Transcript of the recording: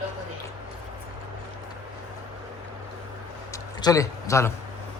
चले, झालं.